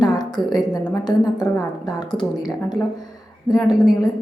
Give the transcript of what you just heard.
Dark വരുന്നുണ്ട്, മറ്റതിന് അത്ര dark തോന്നിയില്ല. കണ്ടല്ലോ, ഇതിന് കണ്ടല്ലോ നിങ്ങൾ.